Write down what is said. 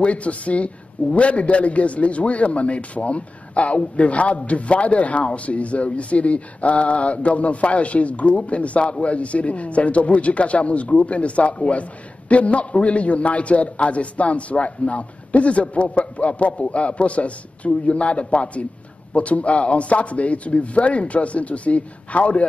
Wait to see where the delegates list will emanate from. They've had divided houses. You see the Governor Fayose's group in the Southwest. You see the Senator Buruji Kashamu's group in the Southwest. They're not really United as it stands right now. This is a proper process to unite the party. But on Saturday, it will be very interesting to see how they